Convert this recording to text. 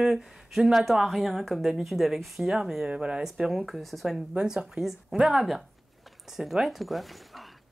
Je ne m'attends à rien, comme d'habitude avec Fear, mais voilà, espérons que ce soit une bonne surprise. On verra bien. C'est Dwight ou quoi?